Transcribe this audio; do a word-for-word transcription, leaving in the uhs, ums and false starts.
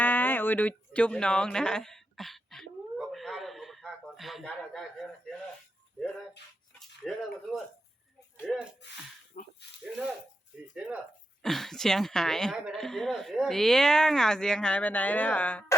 อุ้ยดูจุ๊บน้องนะคะ ขอบคุณค่าเลยขอบคุณค่าก่อนพ่อจ้าแล้วจ้าเสียแล้วเสียแล้วเสียเลยเสียแล้วมาช่วยเสียเสียเลยเสียแล้ว เสียงหาย หายไปไหนเสียแล้วเสีย เสียงอ่ะเสียงหายไปไหนแล้วอ่ะ